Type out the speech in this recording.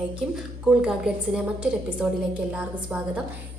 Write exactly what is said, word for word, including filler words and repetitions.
Cool ഗാഡ്ഗറ്റ്സിലെ മറ്റൊരു എപ്പിസോഡിലേക്ക് എല്ലാവർക്കും സ്വാഗതം.